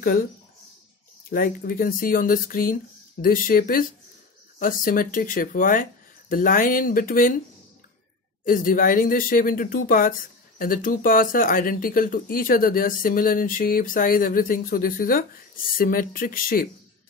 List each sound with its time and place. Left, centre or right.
1.3 s speech: left
8.5 s speech: left